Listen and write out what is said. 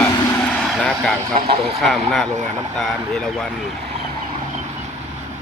หน้ากลางครับ ตรงข้ามหน้าโรงงานน้ำตาลเอราวัณ